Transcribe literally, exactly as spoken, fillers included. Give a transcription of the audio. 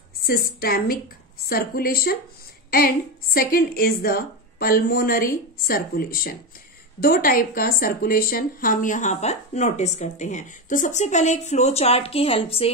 Systemic circulation and second is the pulmonary circulation. दो type का circulation हम यहां पर नोटिस करते हैं। तो सबसे पहले एक फ्लो चार्ट की हेल्प से।